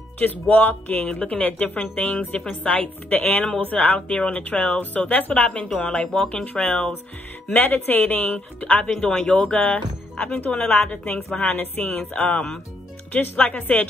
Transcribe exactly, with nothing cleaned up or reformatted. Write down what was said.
Just walking, looking at different things, different sites, the animals that are out there on the trails. So that's what I've been doing, like walking trails, meditating. I've been doing yoga. I've been doing a lot of things behind the scenes. Um, just like I said,